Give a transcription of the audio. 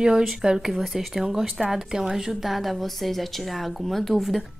De hoje. Espero que vocês tenham gostado, tenham ajudado a vocês a tirar alguma dúvida.